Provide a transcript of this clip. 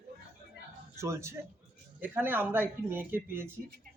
চলছে। এখানে আমরা একটি মেয়েকে পেয়েছি।